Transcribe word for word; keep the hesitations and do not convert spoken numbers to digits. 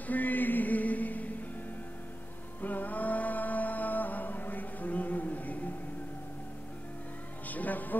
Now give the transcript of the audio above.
Free, but I'll wait for you. Should I?